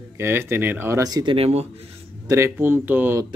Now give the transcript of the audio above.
Que debes tener. Ahora sí tenemos 3.3.